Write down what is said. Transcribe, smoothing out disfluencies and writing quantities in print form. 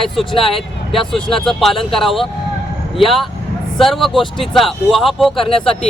सूचना आहेत, त्या सूचनाचं पालन करावं. या सर्व गोष्टीचा उहापोह करण्यासाठी.